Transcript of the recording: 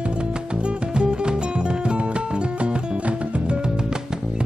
(no speech)